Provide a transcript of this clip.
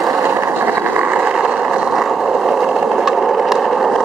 (no speech)